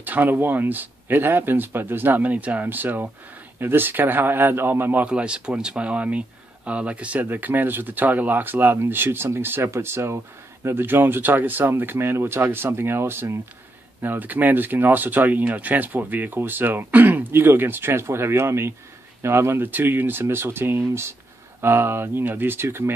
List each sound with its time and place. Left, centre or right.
0.0 s speech: right
5.0 s speech: centre; by 22.9 s right